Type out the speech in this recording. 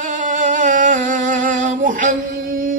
Muhammad.